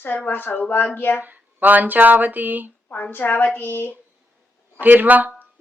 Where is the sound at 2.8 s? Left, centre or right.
Left.